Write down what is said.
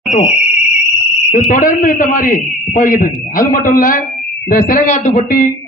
இது தொடர்ந்து இந்த மாதிரி போய்கிட்டு இருக்கு. அது மட்டும் இல்ல, இந்த சிறகாட்டுப்பட்டி,